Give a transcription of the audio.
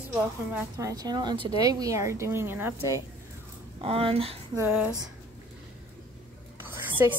Welcome back to my channel, and today we are doing an update on the 6.